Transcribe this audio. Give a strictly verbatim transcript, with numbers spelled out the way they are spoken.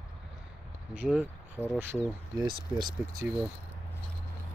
Уже хорошо, есть перспектива.